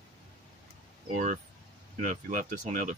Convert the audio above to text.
Or if you left this on the other